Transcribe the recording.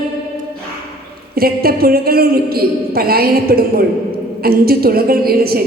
രക്തപ്പുഴകളൊഴുക്കി പലായനപ്പെടുമ്പോൾ 5 തുളകൾ വീണ.